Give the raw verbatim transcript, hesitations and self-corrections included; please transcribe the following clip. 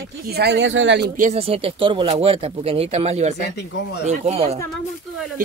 Quizás en eso de la limpieza siente estorbo la huerta porque necesita más libertad. Se siente incómoda. Incómoda. Está más montudo de lo.